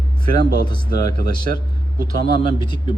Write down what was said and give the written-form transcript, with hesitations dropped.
Fren balatasıdır arkadaşlar. Bu tamamen bitik bir